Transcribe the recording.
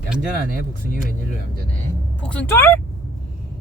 얌전하네 복순이. 웬일로 얌전해? 복순 쫄?